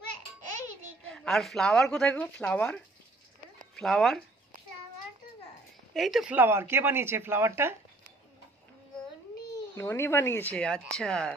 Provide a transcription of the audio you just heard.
আর flower কোথায় গো? Flower, flower, এই তো ফ্লাওয়ার। কে বানিয়েছে ফ্লাওয়ারটা? ননি বানিয়েছে। আচ্ছা।